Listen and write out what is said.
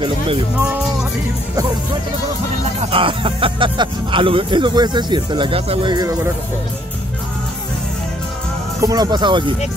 De los medios. No, amigo, con suerte lo conozco en la casa. Eso puede ser cierto, en la casa puede que lo conozcan poco. ¿Cómo lo han pasado aquí?